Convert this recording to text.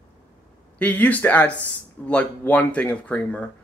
He used to add like one thing of creamer.